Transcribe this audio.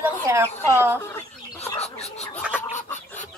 Ng hair ko.